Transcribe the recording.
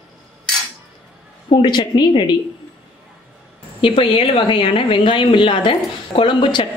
பூண்டு சட்னி ரெடி. இப்போ 7 வகையான வெங்காயம் இல்லாத குழம்பு சட்னி.